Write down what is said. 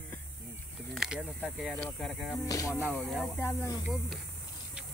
El infierno está que ya le va a quedar acá monado de agua. Te hablan.